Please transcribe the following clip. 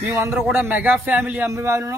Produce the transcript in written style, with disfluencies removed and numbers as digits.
మేమందరూ కూడా mega family అభిమానులు.